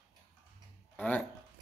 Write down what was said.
Đấy.